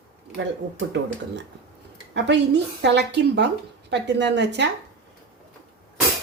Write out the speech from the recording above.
ഉപ്പിട്ട് കൊടുക്കുന്നത്. അപ്പോൾ ഇനി തിളയ്ക്കുമ്പം പറ്റുന്നതെന്ന് വെച്ചാൽ.